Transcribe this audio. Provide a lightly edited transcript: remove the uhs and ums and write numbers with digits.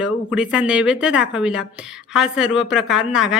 उकडीचा नैवेद्य दाखविला. हा सर्व प्रकार नागा.